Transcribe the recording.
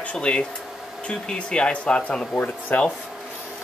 Actually, two PCI slots on the board itself.